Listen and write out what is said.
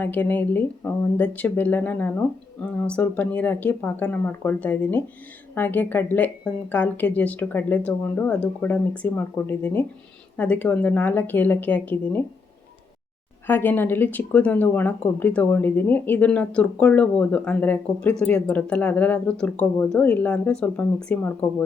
ಹಾಗೆಯೇ ಇಲ್ಲಿ ಒಂದಚ್ಚು ಬೆಲ್ಲನ ನಾನು ಸ್ವಲ್ಪ ನೀರು ಹಾಕಿ ಪಾಕನ ಮಾಡ್ಕೊಳ್ತಾ ಇದ್ದೀನಿ. ಹಾಗೆ ಕಡಲೆ ಒಂದು 1/4 kgಯಷ್ಟು ಕಡಲೆ ತೊಗೊಂಡು ಅದು ಕೂಡ ಮಿಕ್ಸಿ ಮಾಡ್ಕೊಂಡಿದ್ದೀನಿ. ಅದಕ್ಕೆ ಒಂದು 4 ಏಲಕ್ಕಿ ಹಾಕಿದ್ದೀನಿ. ಹಾಗೆ ನಾನಿಲ್ಲಿ ಚಿಕ್ಕದೊಂದು ಒಣ ಕೊಬ್ಬರಿ ತೊಗೊಂಡಿದ್ದೀನಿ. ಇದನ್ನು ತುರ್ಕೊಳ್ಳಬೋದು, ಅಂದರೆ ಕೊಬ್ಬರಿ ತುರಿಯೋದು ಬರುತ್ತಲ್ಲ, ಅದರಲ್ಲಾದರೂ ತುರ್ಕೋಬೋದು, ಇಲ್ಲಾಂದರೆ ಸ್ವಲ್ಪ ಮಿಕ್ಸಿ ಮಾಡ್ಕೋಬೋದು.